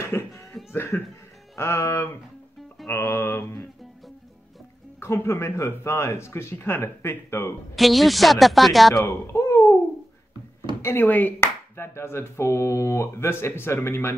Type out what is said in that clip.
So, compliment her thighs, because she kind of thick though. Can you shut the fuck up? Though. Ooh. Anyway, that does it for this episode of Mini Monday.